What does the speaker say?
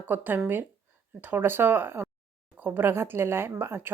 कोथिंबीर, थोडंसं खोबरं घातलेलं आहे.